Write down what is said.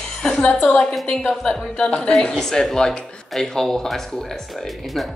That's all I can think of that we've done today. You said like a whole high school essay in that.